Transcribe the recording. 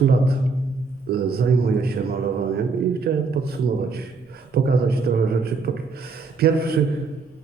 Lat zajmuję się malowaniem i chciałem podsumować, pokazać trochę rzeczy pierwszych.